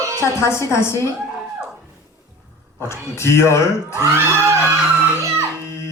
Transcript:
자, 다시 다시. 아, D열 D.